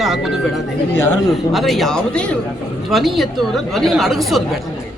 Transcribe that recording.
ಆಗೋದು ಬೇಡ. ಆದರೆ ಯಾವುದೇ ಧ್ವನಿ ಎತ್ತುವುದ ಧ್ವನಿಯನ್ನು ಅಡಗಿಸೋದು ಬೇಡ.